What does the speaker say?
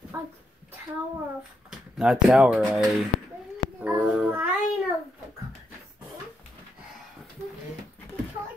A tower of Not tower, a line of cars.